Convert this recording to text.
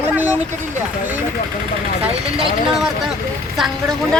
മീമിട്ടിട്ടില്ല, silent ആയിട്ടുള്ള വർത്തമാനം. സങ്കടം കൊണ്ട്.